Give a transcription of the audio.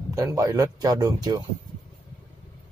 Đến 7 lít cho đường trường.